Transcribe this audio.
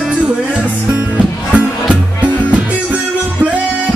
To ask, is there a place?